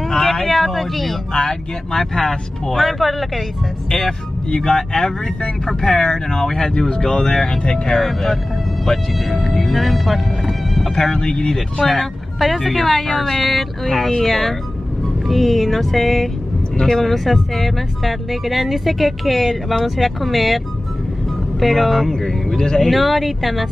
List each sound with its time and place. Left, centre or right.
0.1 s vehicle: centre
1.3 s speech: centre
1.9 s speech: centre
3.9 s speech: centre
8.0 s speech: centre
9.6 s speech: centre
11.1 s speech: centre
11.5 s speech: centre
22.8 s speech: centre